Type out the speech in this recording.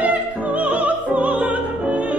(no speech)